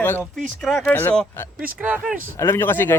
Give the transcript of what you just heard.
Ano, fish crackers, oh. Fish crackers. Alam nyo kasi guys,